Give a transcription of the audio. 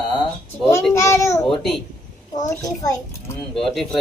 బోటి. బోటి. 45. బోటి ఫ్రై.